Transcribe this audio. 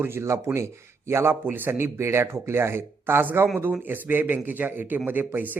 जिल्हा पुणे याला पोलिसांनी बेड्या ठोकल्या आहेत. तासगावमधून SBI बँकेच्या ATMमध्ये पैसे.